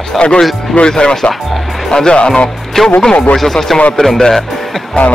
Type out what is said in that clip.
あ、合流されました。あ、じゃあ、今日僕もご一緒させてもらってるんで、